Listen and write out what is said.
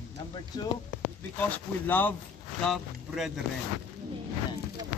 Number two, because we love the brethren. Ayan.